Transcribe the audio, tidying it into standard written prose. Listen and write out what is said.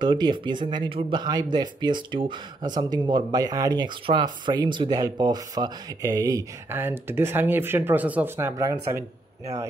30 FPS, and then it would hype the FPS to something more by adding extra frames with the help of AI. And this having efficient processor of Snapdragon 7.